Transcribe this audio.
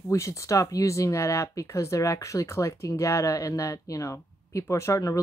We should stop using that app because they're actually collecting data and that, you know, people are starting to really